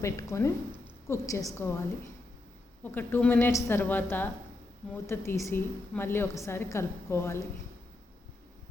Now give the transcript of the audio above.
పెట్టుకొని కుక్ చేసుకోవాలి. ఒక 2 మినిట్స్ తర్వాత మూత తీసి మళ్ళీ ఒకసారి కలుపుకోవాలి.